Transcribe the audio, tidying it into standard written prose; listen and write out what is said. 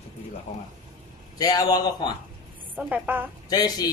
这几百块啊？这啊我阁看。 380。这是。